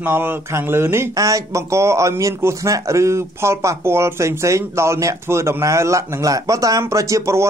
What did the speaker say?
នល់ខាងលើនេះអាចបង្កឲ្យមានគ្រោះថ្នាក់ឬផលប៉ះពាល់ផ្សេងៗដល់អ្នកធ្វើដំណើរលាក់និងលាក់។ បើតាមប្រជាពលរដ្ឋ។